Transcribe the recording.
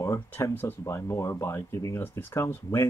tempts us to buy more by giving us discounts when